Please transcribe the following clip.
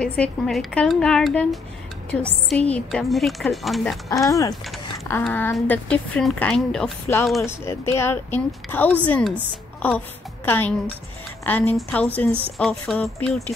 Visit Miracle Garden to see the miracle on the earth and the different kind of flowers. They are in thousands of kinds and in thousands of beautiful.